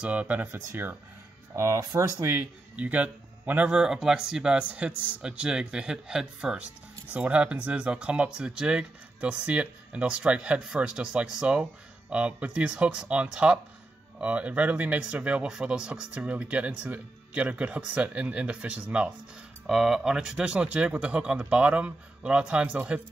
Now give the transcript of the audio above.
Benefits here. Firstly, you get, whenever a black sea bass hits a jig, they hit head first. So what happens is they'll come up to the jig, they'll see it, and they'll strike head first, just like so. With these hooks on top, it readily makes it available for those hooks to really get a good hook set in the fish's mouth. On a traditional jig with the hook on the bottom, a lot of times they'll hit